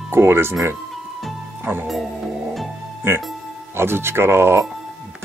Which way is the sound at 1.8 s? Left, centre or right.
Centre.